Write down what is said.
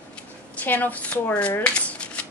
Ten of Swords.